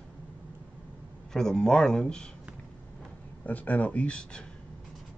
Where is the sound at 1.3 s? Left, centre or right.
Centre.